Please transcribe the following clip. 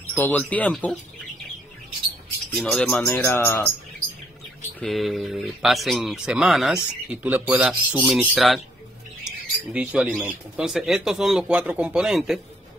todo el tiempo, sino de manera que pasen semanas y tú le puedas suministrar dicho alimento. Entonces, estos son los cuatro componentes.